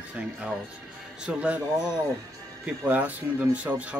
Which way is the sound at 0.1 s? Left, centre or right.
Centre.